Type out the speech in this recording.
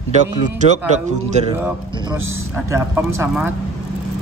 Ndok gluduk, ndok bunder. Terus ada apem sama.